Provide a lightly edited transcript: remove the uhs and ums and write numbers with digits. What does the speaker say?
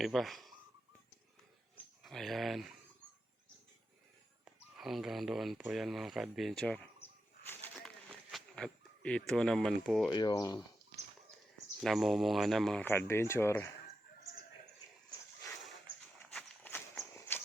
Iba. Ayan. Hanggang doon po yan mga ka-adventure. At ito naman po yung namumunga na mga ka-adventure.